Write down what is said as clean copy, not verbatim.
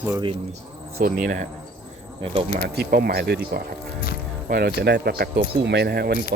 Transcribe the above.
บริเวณโซนนี้นะฮะ เดี๋ยวเรามาที่เป้าหมายเลยดีกว่าครับ ว่าเราจะได้ประกัดตัวผู้ไหมนะฮะวันก่อน